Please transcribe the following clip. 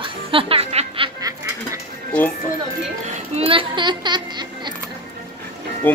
Soon, okay?